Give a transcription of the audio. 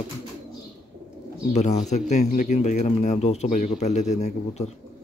बना सकते हैं। लेकिन भाई अगर हमने आप दोस्तों भाइयों को पहले देने हैं कबूतर।